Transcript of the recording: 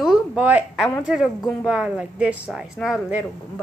But I wanted a Goomba like this size, not a little Goomba.